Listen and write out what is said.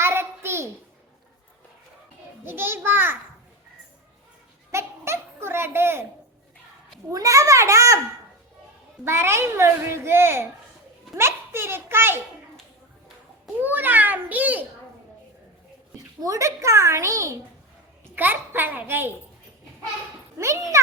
அரத்தி, இடைவார், வெட்டுக்குறடு, உணவடம், வரைமெழுகு, மெத்திருக்கை, ஊராம்பி, முடுக்காணி, கற்பலகை. மின்.